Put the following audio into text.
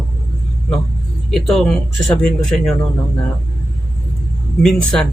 No? Itong sasabihin ko sa inyo, no, na minsan.